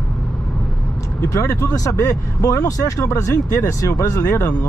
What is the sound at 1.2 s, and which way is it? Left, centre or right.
Speech, left.